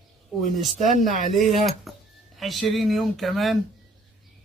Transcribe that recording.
ونستنى عليها 20 يوم كمان.